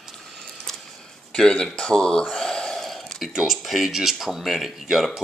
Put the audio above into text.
Okay, then per, it goes pages per minute. You got to put